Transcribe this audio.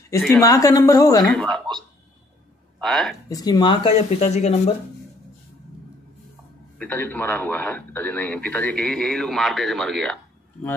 इसकी माँ का नंबर होगा ना? इसकी माँ का या पिताजी का नंबर? पिताजी तुम्हारा हुआ है, पिताजी नहीं, पिताजी के यही लोग मार दिया, मर गया।